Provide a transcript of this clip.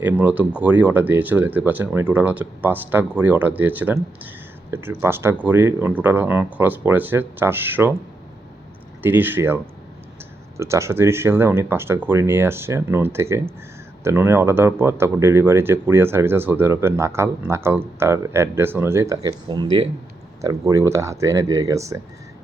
এই মূলত ঘড়ি অর্ডার দিয়েছিল, দেখতে পাচ্ছেন উনি টোটাল হচ্ছে 5টা ঘড়ি অর্ডার দিয়েছিলেন। 5টা ঘড়ি টোটাল খরচ পড়েছে 430 রিয়াল। তো 430 রিয়াল দিয়ে উনি 5টা ঘড়ি নিয়ে আসছে নুন থেকে। তো নুনে অর্ডার দেওয়ার পর তারপর ডেলিভারি যে কুরিয়ার সার্ভিস আছে সৌদি আরবের নাকাল তার অ্যাড্রেস অনুযায়ী তাকে ফোন দিয়ে তার ঘড়িগুলো তার হাতে এনে দিয়ে গেছে।